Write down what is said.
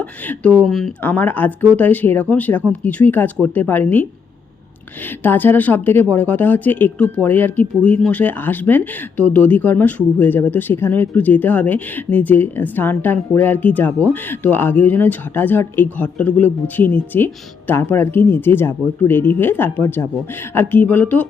তো আমার আজকেও তাই সেরকম কিছুই কাজ করতে পারিনি। তাছাড়া সবথেকে বড় কথা হচ্ছে একটু পরে আর কি পুরোহিত মশাই আসবেন, তো দধিকর্মা শুরু হয়ে যাবে, তো সেখানেও একটু যেতে হবে, নিজে স্নান টান করে আর কি যাব। তো আগে ওই জন্য ঝটাঝট এই ঘরটরগুলো গুছিয়ে নিচ্ছি, তারপর আর কি নিচে যাব, একটু রেডি হয়ে তারপর যাব। আর কি বলো তো,